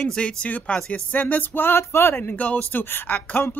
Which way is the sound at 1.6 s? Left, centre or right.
Left.